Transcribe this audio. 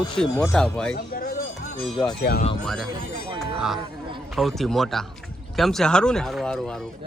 સૌથી મોટા ભાઈ એ જો છે આ અમારે, હા, સૌથી મોટા. કેમ છે, સારું ને? સારું સારું સારું.